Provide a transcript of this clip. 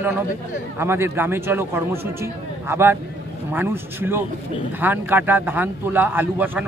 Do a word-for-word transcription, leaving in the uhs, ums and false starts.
হবে আমাদের গ্রামে চলো কর্মসূচি। আবার মানুষ ছিল ধান কাটা, ধান তোলা, আলু বসানো।